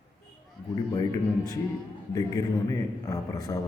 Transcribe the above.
గుడి బయట నుంచి దగ్గరలోనే ఆ ప్రసాదం.